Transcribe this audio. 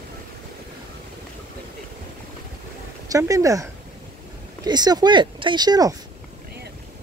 Jump in there. Get yourself wet. Take your shirt off.